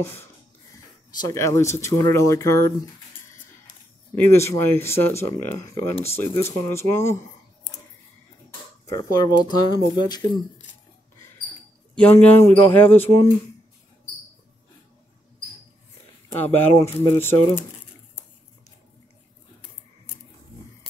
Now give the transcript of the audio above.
It's like at least a $200 card. Need this for my set, so I'm going to go ahead and sleeve this one as well. Fair player of all time, Ovechkin. Young Gun, we don't have this one. Bad one from Minnesota.